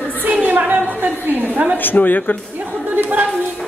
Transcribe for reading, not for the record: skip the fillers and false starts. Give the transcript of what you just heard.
Signes معناها مختلفين، فهمت؟ شنو ياكل؟ ياخذ Doliprane.